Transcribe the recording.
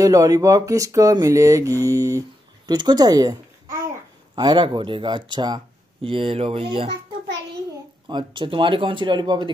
ये लॉलीपॉप किसको मिलेगी? तुझको चाहिए? आयरा को देगा। अच्छा ये लो भैया। तो पहले है। अच्छा तुम्हारी कौन सी लॉलीपॉप है?